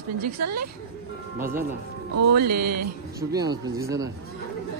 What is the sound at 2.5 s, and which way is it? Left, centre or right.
Speech, right.